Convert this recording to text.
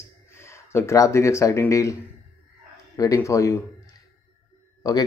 So grab this exciting deal waiting for you. Okay.